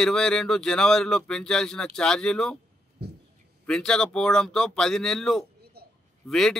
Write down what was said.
22 జనవరిలో పెంచాల్సిన ఛార్జీలు పెంచకపోవడంతో 10 నెలలు వేటి.